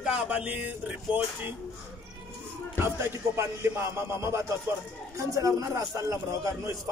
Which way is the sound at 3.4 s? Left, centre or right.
Right.